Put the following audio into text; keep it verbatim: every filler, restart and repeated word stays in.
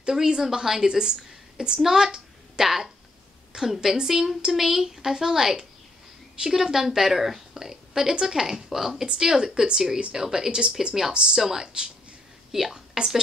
The reason behind this is it's not that convincing to me. I feel like she could have done better, like, but it's okay. Well, it's still a good series though, but it just pissed me off so much. Yeah, especially.